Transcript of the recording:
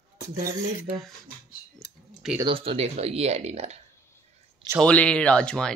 ठीक है दोस्तों, देख लो ये है डिनर, छोले राजमा।